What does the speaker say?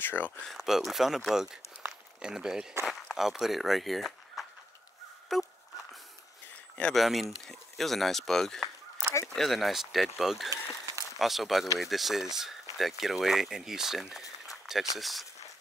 Trail. But we found a bug in the bed. I'll put it right here. Boop. Yeah, but I mean, it was a nice bug. It was a nice dead bug. Also, by the way, this is that getaway in Houston, Texas.